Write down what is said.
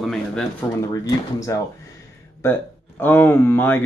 The main event for when the review comes out. But oh my